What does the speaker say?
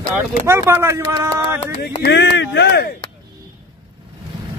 बोल बालाजी महाराज की जय।